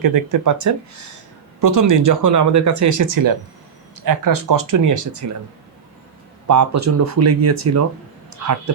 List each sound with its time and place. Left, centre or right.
0.0 s speech: right
6.5 s speech: right